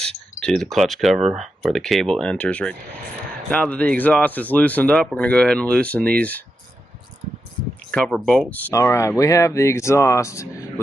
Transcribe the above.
To the clutch cover where the cable enters right. Now that the exhaust is loosened up, we're going to go ahead and loosen these cover bolts. All right, we have the exhaust.